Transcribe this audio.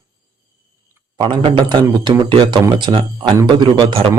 പണം കണ്ടെത്താൻ ബുദ്ധിമുട്ടിയ തൊമ്മച്ചന് 50 രൂപ ധർമ്മ.